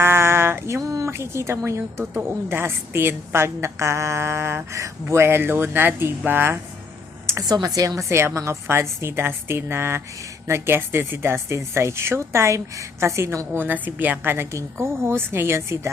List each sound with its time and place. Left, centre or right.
0.0 s female singing: right
0.8 s a woman's voice: right
7.4 s a woman's voice: right
13.6 s a woman's voice: right
14.3 s a woman's voice: right